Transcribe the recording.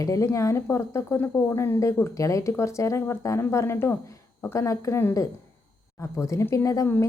ഇടയിൽ ഞാൻ പുറത്തൊക്കെ ഒന്ന് പോകണുണ്ട്. കുട്ടികളായിട്ട് കുറച്ച് നേരം വർത്തമാനം പറഞ്ഞിട്ടും ഒക്കെ നിൽക്കണുണ്ട്. അപ്പോൾ ഇതിന് പിന്നെ അത് അമ്മയും.